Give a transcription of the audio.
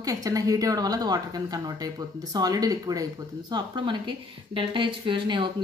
Okay, చిన్న heat అవ్వడం వల్ల అది వాటర్ కింద కన్వర్ట్ అయిపోతుంది, సాలిడ్ లిక్విడ్ అయిపోతుంది. సో అప్పుడు మనకి delta H fusion ఏమవుతుంది?